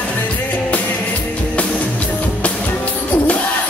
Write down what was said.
(no speech)